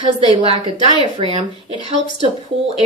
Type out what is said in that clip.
Because they lack a diaphragm, it helps to pull